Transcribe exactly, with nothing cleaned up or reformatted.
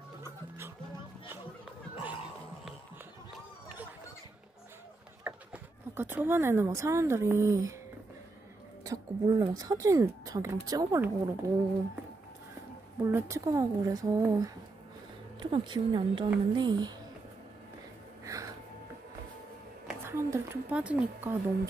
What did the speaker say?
아까 초반에는 막 사람들이 자꾸 몰래 막 사진 자기랑 찍어보려고 그러고 몰래 찍어가고 그래서 조금 기분이 안 좋았는데 사람들이 좀 빠지니까 너무.